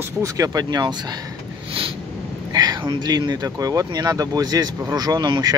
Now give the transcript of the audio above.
Спуск я поднялся. Он длинный такой. Вот мне надо будет здесь погруженному сейчас.